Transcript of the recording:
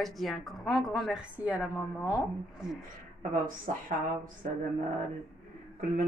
Je dis un grand grand merci à la maman. بالصحة والسلامة كل من.